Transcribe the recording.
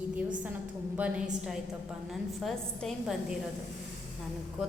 ಈ ದೇವಸ್ಥಾನ ತುಂಬಾ ಇಷ್ಟ ಆಯಿತಪ್ಪ. ನಾನು ಫಸ್ಟ್ ಟೈಮ್ ಬಂದಿರೋದು, ನನಗೆ.